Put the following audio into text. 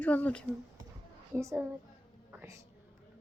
Anlatıyorum. İnsanlar.